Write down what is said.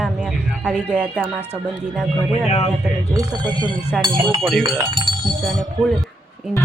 અમે આવી ગયા હતા અમારા સંબંધીના ઘરે અને અહીંયા તમે જોઈ શકો છો નિશાની મસ્તી, નિશાને ફૂલ.